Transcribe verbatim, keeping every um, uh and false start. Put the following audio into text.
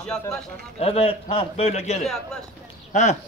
Evet, ha böyle gelin. Ha.